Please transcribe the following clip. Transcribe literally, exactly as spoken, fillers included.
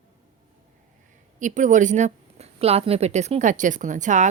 ఇప్పుడు original cloth మీద పెట్టేసుకుని కట్ చేసుకుందాం. చాలా.